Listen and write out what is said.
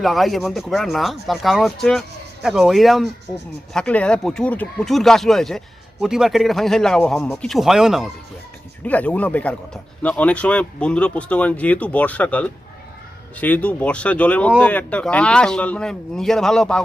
লাগাই এর মধ্যে খুব একটা না, তার কারণ হচ্ছে দেখো ওইরকম থাকলে প্রচুর প্রচুর গাছ রয়েছে, প্রতিবার কেটে কেটে ফাঙ্গিসাইড লাগাবো সম্ভব কিছু হয়ও না ওদের খুব একটা কিছু, ঠিক আছে, ওগুলো বেকার কথা। না, অনেক সময় বন্ধুরা প্রশ্ন করেন যেহেতু বর্ষাকাল, সেহেতু বর্ষার জলের মধ্যে একটা অ্যান্টিফাঙ্গাল মানে নিজের ভালো।